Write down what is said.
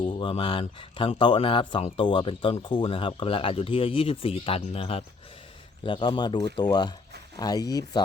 ประมาณทั้งโต๊ะนะครับ 2 ตัวเป็นต้นคู่นะครับกำลังอัดอยู่ที่ 24 ตันนะครับ แล้วก็มาดูตัว I 22